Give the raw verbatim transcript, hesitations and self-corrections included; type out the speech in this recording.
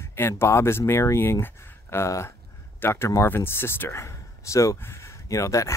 And Bob is marrying uh, Doctor Marvin's sister. So, you know, that.